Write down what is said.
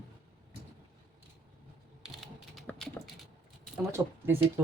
Ama çok lezzetli.